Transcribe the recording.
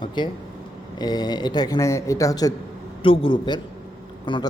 ওকে, এটা এখানে এটা হচ্ছে টু গ্রুপের কোনোটা।